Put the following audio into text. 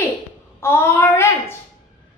Orange.